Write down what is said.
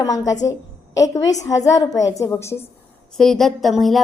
क्रमांकाचे 21,000 रुपयाचे बक्षीस श्री दत्त महिला.